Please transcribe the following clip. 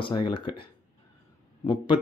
விவசாயிகளுக்கு.